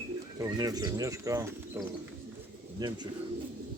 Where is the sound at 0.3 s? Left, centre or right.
Centre.